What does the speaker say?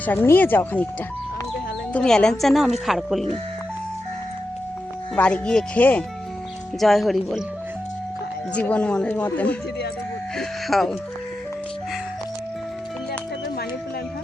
শাক নিয়ে যাও খানিকটা, তুমি এলেঞ্চা নাও, আমি খাড়কল নিই। বাড়ি গিয়ে খেয়ে জয় হরি বল, জীবন মনের মতন। খাও। Money plant.